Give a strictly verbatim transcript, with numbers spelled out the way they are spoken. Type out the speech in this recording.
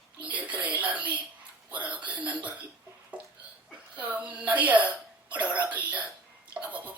இங்கே இருக்கிற எல்லாருமே ஓரளவுக்கு நண்பர்கள். ஆம், நிறைய பட விழாக்களில் அப்பப்போ.